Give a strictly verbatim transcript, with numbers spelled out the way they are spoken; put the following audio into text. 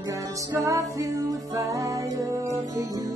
Got a star filled with fire for you.